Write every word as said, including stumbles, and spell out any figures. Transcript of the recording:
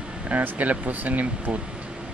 Ah, es que le puse en input.